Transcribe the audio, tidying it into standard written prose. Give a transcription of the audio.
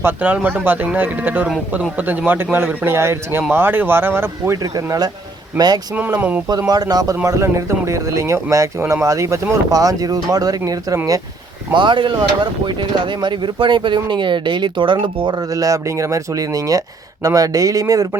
10 நாள் மட்டும் பார்த்தீங்கன்னா கிட்டத்தட்ட ஒரு 30-35 மாட்டுக்கு மேலே விற்பனை ஆயிடுச்சுங்க. மாடு வர வர போயிட்டு இருக்கிறதுனால மேக்ஸிமம் நம்ம 30 மாடு 40 மாடெல்லாம் நிறுத்த முடியறது இல்லைங்க. மேக்ஸிமம் நம்ம அதிகபட்சமாக ஒரு 15-20 மாடு வரைக்கும் நிறுத்துறோமுங்க. மாடுகள் வர வர போயிட்டே இருக்குது. அதே மாதிரி விற்பனை பதிவும் நீங்கள் டெய்லி தொடர்ந்து போடுறதில்ல அப்படிங்கிற மாதிரி சொல்லியிருந்தீங்க. நம்ம டெய்லியுமே விற்பனை.